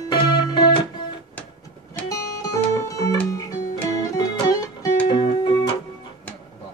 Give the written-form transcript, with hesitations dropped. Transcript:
Hold on.